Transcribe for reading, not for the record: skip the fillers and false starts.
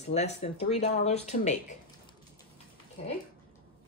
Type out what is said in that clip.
Less than $3 to make. Okay.